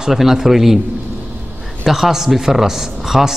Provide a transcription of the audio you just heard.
Phenanthroline. ده خاص بال ferrous، خاص.